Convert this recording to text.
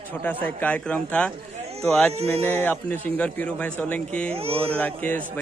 छोटा सा एक कार्यक्रम था। तो आज मैंने अपने सिंगर पीरू भाई सोलंकी और राकेश।